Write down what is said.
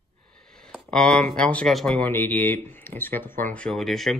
I also got 2188. It's got the final show edition.